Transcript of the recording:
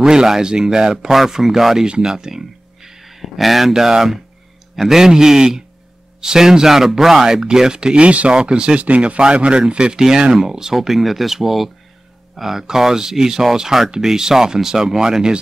Realizing that apart from God he's nothing. And then he sends out a bribe gift to Esau consisting of 550 animals, hoping that this will cause Esau's heart to be softened somewhat and his